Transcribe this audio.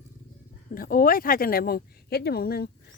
โอ้ยทายจังไหนมองเฮ็ดอยู่หมองหนึง